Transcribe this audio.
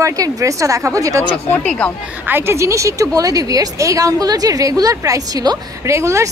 ওয়ার্কের ড্রেসটা দেখাবো, যেটা হচ্ছে কোটি গাউন। আরেকটা জিনিস একটু বলে দিই ভিউয়ার্স, এই গাউনগুলোর যে রেগুলার প্রাইস ছিল, রেগুলার।